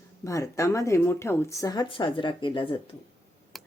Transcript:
भारतामध्ये मोठ्या उत्साहात साजरा केला जातो.